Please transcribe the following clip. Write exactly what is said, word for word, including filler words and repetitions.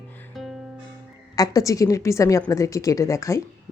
একটা চিকেনের পিস আমি আপনাদেরকে কেটে দেখাই।